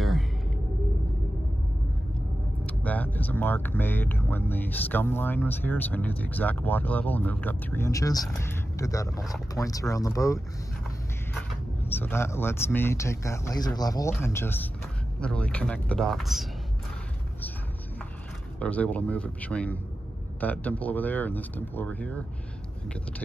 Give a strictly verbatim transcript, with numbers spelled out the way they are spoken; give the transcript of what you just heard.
That is a mark made when the scum line was here, so I knew the exact water level and moved up three inches. Did that at multiple points around the boat. So that lets me take that laser level and just literally connect the dots. I was able to move it between that dimple over there and this dimple over here and get the tape.